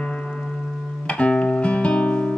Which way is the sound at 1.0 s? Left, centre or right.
Left.